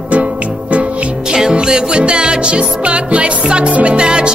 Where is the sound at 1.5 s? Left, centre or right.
Centre.